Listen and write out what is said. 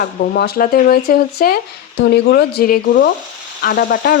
রাখবো। মশলাতে রয়েছে হচ্ছে ধনে গুঁড়ো, জিরে গুঁড়ো, আদা বাটা,